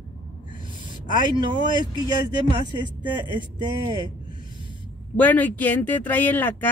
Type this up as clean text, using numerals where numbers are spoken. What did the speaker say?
Ay, no, es que ya es de más este. Bueno, ¿y quién te trae en la